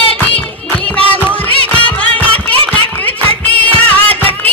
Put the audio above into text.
दी। नी मैं मुर्गा बना के जट छड्डिया, जट्टी।